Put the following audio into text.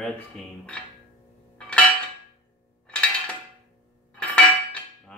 Red scheme.